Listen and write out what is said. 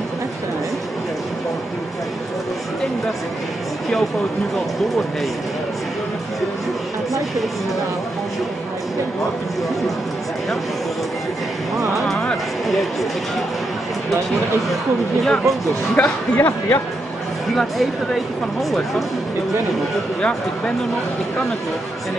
Extra, hè? Ik denk dat Kyoko het nu wel door heeft. Het lijkt erop inderdaad alsof hij Ja. Maar ik zie even corrigeren. Ja. Die laat even weten van ho even. Ik ben er nog. Ja, ik ben er nog, ik kan het nog. En